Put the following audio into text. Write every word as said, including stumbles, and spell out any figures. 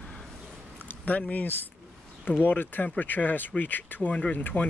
That means the water temperature has reached two hundred twenty.